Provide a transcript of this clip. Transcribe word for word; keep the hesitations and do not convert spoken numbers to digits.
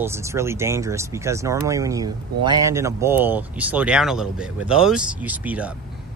It's really dangerous because normally when you land in a bowl, you slow down a little bit. With those, you speed up.